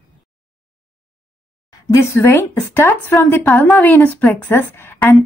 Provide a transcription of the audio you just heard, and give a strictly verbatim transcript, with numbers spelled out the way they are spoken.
This vein starts from the palmar venous plexus and